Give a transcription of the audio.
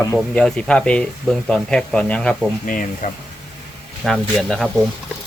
ครับผมเดี๋ยวสิพาไปเบิ่งตอนแพ็คตอนหยังครับผม แม่นครับ น้ำเดือดแล้วครับผม